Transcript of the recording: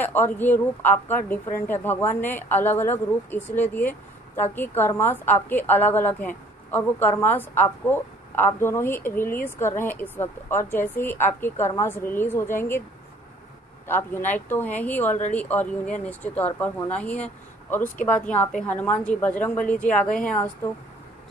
और ये रूप आपका डिफरेंट है। भगवान ने अलग अलग रूप इसलिए दिए ताकि कर्मास आपके अलग अलग हैं और वो कर्मास आपको आप दोनों ही रिलीज़ कर रहे हैं इस वक्त। और जैसे ही आपके कर्मास रिलीज़ हो जाएंगे तो आप यूनाइट तो हैं ही ऑलरेडी, और यूनियन निश्चित तौर पर होना ही है। और उसके बाद यहाँ पे हनुमान जी, बजरंगबली जी आ गए हैं आज तो।